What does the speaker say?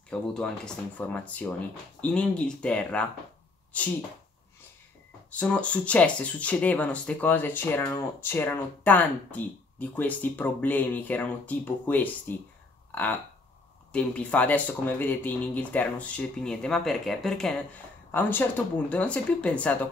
Che ho avuto anche queste informazioni, in Inghilterra ci sono successe, succedevano queste cose, c'erano tanti di questi problemi che erano tipo questi a tempi fa. Adesso, come vedete, in Inghilterra non succede più niente. Ma perché? Perché a un certo punto non si è più pensato a